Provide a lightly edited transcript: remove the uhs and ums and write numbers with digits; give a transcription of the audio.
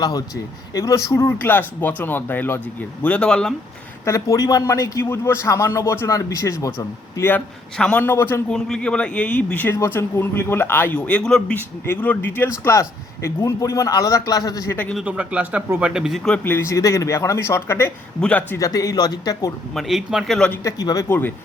হচ্ছে। এগুলো শুরুর ক্লাস বচন অধ্যায় লজিকের, বুঝাতে পারলাম? তাহলে পরিমাণ মানে কি বুঝবো? সামান্য বচন আর বিশেষ বচন। ক্লিয়ার? সামান্য বচন কোনগুলিকে বলে এই, বিশেষ বচন কোনগুলিকে বলে আইও। এগুলোর ডিটেলস ক্লাস, এই গুণ পরিমাণ আলাদা ক্লাস আছে, সেটা কিন্তু তোমরা ক্লাসটা প্রোফাইলটা ভিজিট করে প্লে লিস্টে দেখে নেবে। এখন আমি শর্টকাটে বুঝাচ্ছি যাতে এই লজিকটা মানে 8 মার্কের লজিকটা কীভাবে করবে।